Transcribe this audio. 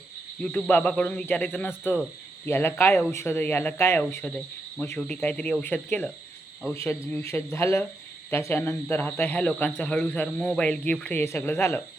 YouTube बाबाकडून विचारायचं नसतं की याला काय औषध आहे, याला काय औषध आहे. मग शेवटी काहीतरी औषध केलं, औषध बिवषध झालं. त्याच्यानंतर आता ह्या लोकांचं हळूहळू मोबाईल गिफ्ट हे सगळं झालं.